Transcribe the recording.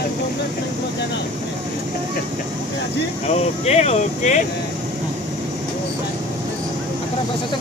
Oke.